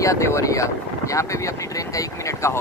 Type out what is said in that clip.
देवरिया, यहाँ पे भी अपनी ट्रेन का 1 मिनट का।